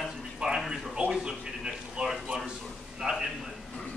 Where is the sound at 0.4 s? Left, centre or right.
Centre.